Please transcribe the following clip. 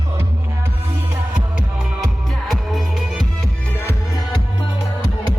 คนงามที่ตามจองน้องเจ้า ดังเงาเฝ้าลำ